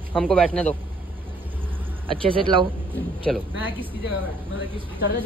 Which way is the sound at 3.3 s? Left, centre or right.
Centre.